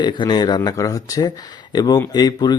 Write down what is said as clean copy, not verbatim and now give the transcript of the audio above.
এখানে রান্না করা হচ্ছে এবং এই পুরি।